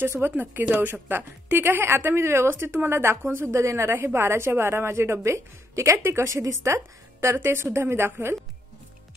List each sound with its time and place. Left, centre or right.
0.0 s a woman's voice: right
3.4 s a woman's voice: right
3.9 s a woman's voice: right